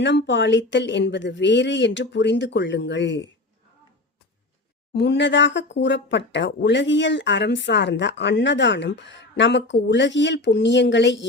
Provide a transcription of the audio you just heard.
அன்னம் பாலித்தல் என்பது வேறு என்று புரிந்து கொள்ளுங்கள். முன்னதாக கூறப்பட்ட உலகியல் அறம் சார்ந்த அன்னதானம் நமக்கு உலகியல் புண்ணியங்களை